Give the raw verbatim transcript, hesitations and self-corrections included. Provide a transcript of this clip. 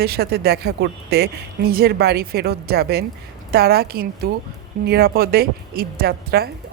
সাথে দেখা করতে নিজের বাড়ি ফেরত যাবেন, তারা কিন্তু নিরাপদে ঈদযাত্রা।